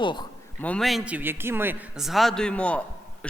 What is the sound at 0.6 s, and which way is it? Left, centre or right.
A man's voice, centre.